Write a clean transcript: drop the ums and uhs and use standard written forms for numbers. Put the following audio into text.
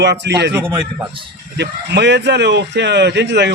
वाचली यादी. पाच लोक माहिती, पाच. म्हणजे मयत झाले हो, त्यांच्या जागी.